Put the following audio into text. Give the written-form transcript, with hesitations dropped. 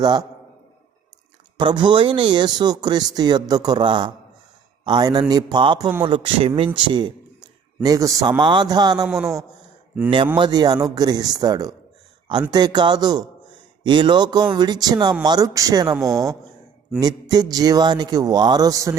ప్రభు అయిన యేసుక్రీస్తు యొద్దకు రా. ఆయన నీ పాపములు క్షమించి నీకు సమాధానమును, నెమ్మది అనుగ్రహిస్తాడు. అంతేకాదు, ఈ లోకం విడిచిన మరుక్షణము నిత్య జీవానికి వారసుని.